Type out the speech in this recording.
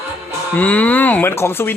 เหมือนของสวิน